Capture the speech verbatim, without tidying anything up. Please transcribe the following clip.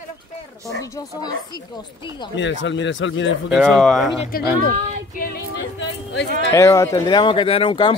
Los bichos son así, que hostigan. Mira el sol, mira el sol, mira el sol. Pero, ah, mira qué lindo. Ay, qué lindo el sol. Pero tendríamos que tener un campo.